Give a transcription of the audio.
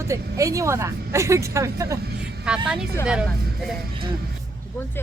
Anyone 이렇게 하면 다 파닉스 그대로. 만났는데. 두 번째.